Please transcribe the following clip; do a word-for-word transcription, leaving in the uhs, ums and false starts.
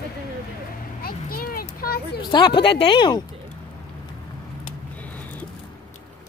I give it toss. Stop, put that down.